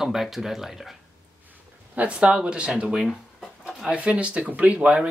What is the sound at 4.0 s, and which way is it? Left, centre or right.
Speech, centre.